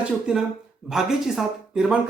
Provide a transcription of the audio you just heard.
युक्तीनं भाग्याची साथ निर्माण.